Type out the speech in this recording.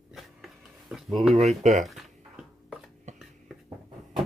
We'll be right back.